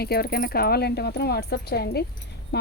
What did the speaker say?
మీకు ఎవరికైనా కావాలంటే మాత్రం వాట్సాప్ చేయండి. మా.